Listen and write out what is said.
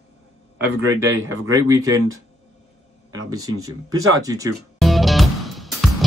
Have a great day. Have a great weekend. And I'll be seeing you soon. Peace out, YouTube.